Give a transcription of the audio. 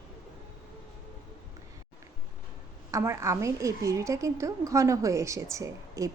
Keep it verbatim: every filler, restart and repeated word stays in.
আমার আমের এই পিউরিটা কিন্তু ঘন হয়ে এসেছে। এই।